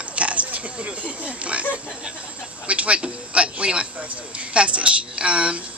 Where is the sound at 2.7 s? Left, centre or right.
Right.